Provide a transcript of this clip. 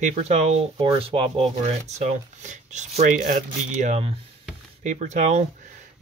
Paper towel or a swab over it. So just spray at the paper towel.